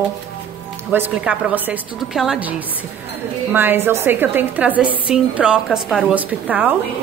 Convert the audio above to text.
Vou explicar pra vocês tudo que ela disse. Mas eu sei que eu tenho que trazer sim trocas para o hospital.